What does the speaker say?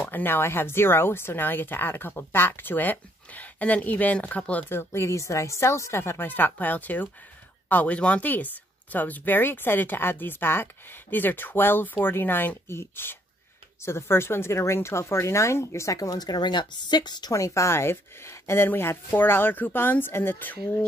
And now I have 0, so now I get to add a couple back to it. And then even a couple of the ladies that I sell stuff out of my stockpile to always want these. So I was very excited to add these back. These are $12.49 each. So the first one's going to ring $12.49. Your second one's going to ring up $6.25. And then we had $4 coupons, and the